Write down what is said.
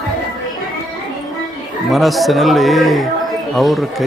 ಮನಸ್ಸಿನಲ್ಲಿ ಅವ್ರ ಕೈ.